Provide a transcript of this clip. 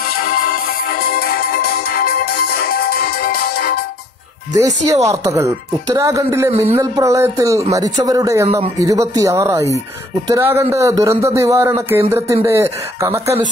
ദേശീയ വാർത്തകൾ. ഉത്തരാഖണ്ഡിലെ മിന്നൽ പ്രളയത്തിൽ മരിച്ചവരുടെ എണ്ണം 26ആയി. ഉത്തരാഖണ്ഡ് ദുരന്ത നിവാരണ കേന്ദ്രത്തിന്റെ കണക്കനുസരിച്ച്.